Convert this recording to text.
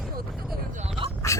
어떻게 되는 줄 알아?